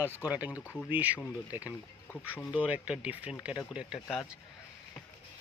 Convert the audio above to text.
কাজ করাটা কিন্তু খুবই সুন্দর। দেখেন খুব সুন্দর একটা ডিফারেন্ট ক্যাটাগরি একটা কাজ।